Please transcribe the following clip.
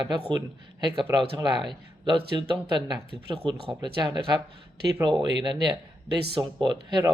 พระคุณให้กับเราทั้งหลาย เราจึงต้องตระหนักถึงพระคุณของพระเจ้านะครับ ที่พระองค์เองนั้นเนี่ยได้ทรงโปรดให้เรา